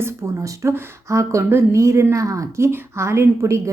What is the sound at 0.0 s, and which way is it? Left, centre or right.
A woman's voice, right.